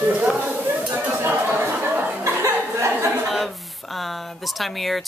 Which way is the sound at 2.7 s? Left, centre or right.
Right.